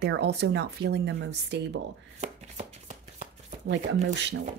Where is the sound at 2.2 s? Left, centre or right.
Right.